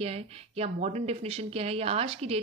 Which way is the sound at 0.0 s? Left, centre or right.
Right.